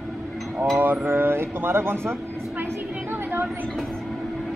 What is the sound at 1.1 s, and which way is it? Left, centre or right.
Speech, right.